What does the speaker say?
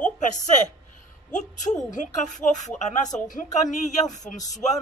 Wopɛ sɛ wotu wo hokafoɔ fo anaasɛ wo hokani yɛ mfomsoɔ.